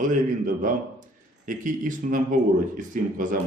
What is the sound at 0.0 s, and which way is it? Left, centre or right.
A man's voice, right.